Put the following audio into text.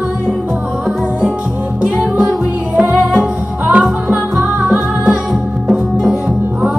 I can't get what we had off of my mind.